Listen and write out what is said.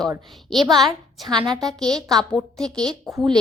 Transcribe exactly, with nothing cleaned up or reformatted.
এবার ছানাটাকে কাপড় থেকে খুলে।